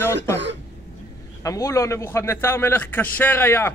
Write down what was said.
עוד פעם. אמרו לו, נבוכדנצר מלך כשר היה.